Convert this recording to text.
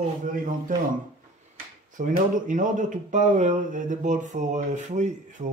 Very long term. So in order to power the bulb for